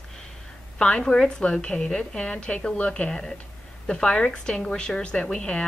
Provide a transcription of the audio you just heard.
Find where it's located and take a look at it. The fire extinguishers that we have.